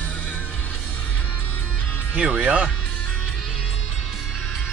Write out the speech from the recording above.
Here we are.